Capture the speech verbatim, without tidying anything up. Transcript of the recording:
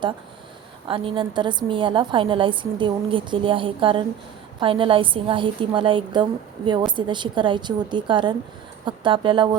आणि नंतरच मी याला फायनल आयसिंग देऊन घेतलेली आहे, कारण फायनल आयसिंग आहे ती मला एकदम व्यवस्थित अशी करायची होती, कारण फक्त आपल्याला वर.